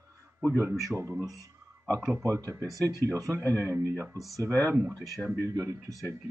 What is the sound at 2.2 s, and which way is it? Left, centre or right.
A man's voice, right.